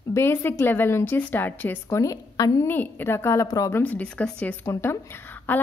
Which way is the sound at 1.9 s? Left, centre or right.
Left.